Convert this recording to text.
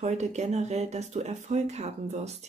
Heute generell, dass du Erfolg haben wirst.